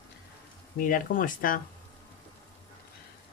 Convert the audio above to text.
Mirad cómo está.